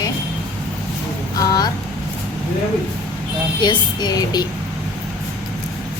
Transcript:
RSAD.